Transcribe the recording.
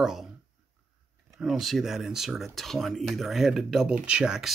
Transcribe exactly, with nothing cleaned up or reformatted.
I don't see that insert a ton either. I had to double check.